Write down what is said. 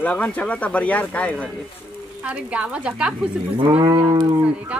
लगन चलता बरियार काय घरे। अरे गावा जका फुस फुस बतिया सरे का।